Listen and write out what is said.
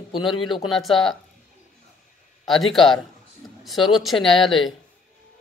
पुनर्विलोकनाचा अधिकार सर्वोच्च न्यायालय.